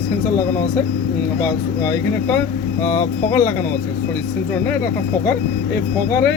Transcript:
Sensor লাগানো আছে, বা এখানে একটা ফগার লাগানো আছে, সরি সেন্সর না, এটা একটা ফগার। এই ফগারে।